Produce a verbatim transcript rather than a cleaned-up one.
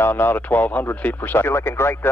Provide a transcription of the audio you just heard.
Down now to twelve hundred feet per second. You're looking great.